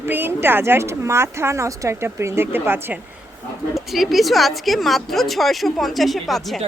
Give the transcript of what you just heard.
প্রিন্টটা জাস্ট মাথা নষ্ট একটা প্রিন্ট দেখতে পাচ্ছেন। থ্রি পিসও আজকে মাত্র 650-এ পাচ্ছেন।